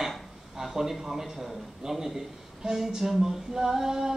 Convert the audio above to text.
หาคนที่พร้อมให้เธอ ร้องหน่อยดิ ให้เธอหมดแล้ว